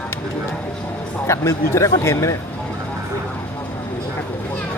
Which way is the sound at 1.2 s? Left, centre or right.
Left.